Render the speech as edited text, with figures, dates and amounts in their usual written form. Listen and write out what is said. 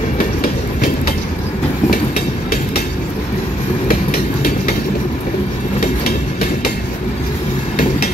(no speech)